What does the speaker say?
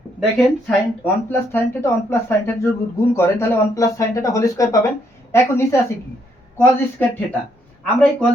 দেখেন, sine one plus sine theta, one plus sine theta যদি গুণ করেন, তাহলে one plus sine theta whole square পাবেন। এখন নিচে আছে কি? Cos square theta. আমরা এই কজ